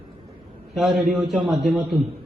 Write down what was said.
ह्या रेडिओच्या माध्यमातून.